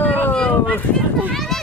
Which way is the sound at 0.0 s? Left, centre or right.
Left.